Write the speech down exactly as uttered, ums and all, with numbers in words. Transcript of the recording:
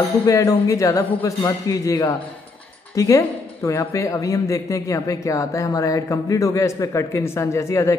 फालतू के ऐड होंगे, ज़्यादा फोकस मत कीजिएगा, ठीक है। तो यहाँ पे अभी हम देखते हैं कि यहाँ पे क्या आता है। हमारा ऐड कंप्लीट हो गया। इस पर कट के निशान जैसे ही आता है।